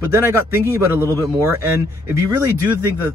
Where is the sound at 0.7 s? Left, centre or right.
Centre.